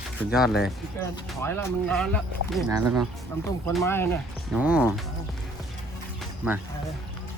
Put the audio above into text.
สุดยอดเลย แกถอยแล้วมันนานแล้วนี่ นานแล้วเนาะ น้ำต้มคนไม้เนี่ย โอ้มา ไป